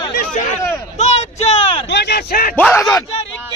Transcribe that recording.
2000. बोला.